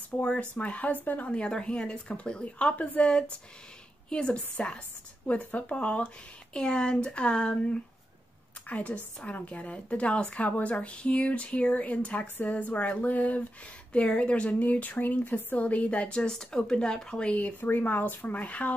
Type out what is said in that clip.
Sports. My husband, on the other hand, is completely opposite. He is obsessed with football, and I don't get it. The Dallas Cowboys are huge here in Texas where I live. There's a new training facility that just opened up probably 3 miles from my house.